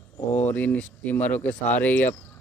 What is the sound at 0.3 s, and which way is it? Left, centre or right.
Speech, left.